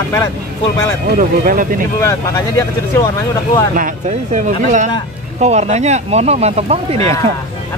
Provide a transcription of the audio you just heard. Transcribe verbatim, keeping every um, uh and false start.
Pelet, full pelet. Oh, udah full pelet ini. Ini full pelet. Makanya dia kecil-kecil warnanya udah keluar. Nah, saya saya mau bilang, Karena kita, kok warnanya mono mantap banget ini ya. Nah,